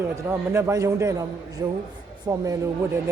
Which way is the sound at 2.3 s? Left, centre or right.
Centre.